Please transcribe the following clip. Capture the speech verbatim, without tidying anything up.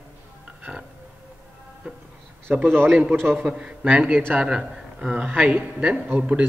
uh, suppose all inputs of NAND gates are uh, high, then output is